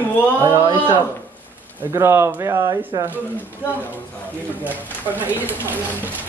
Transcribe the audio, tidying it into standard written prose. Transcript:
Wow! Ay, ayos ah. Ay, grabe, ayos ah. Pag mainit at maulan.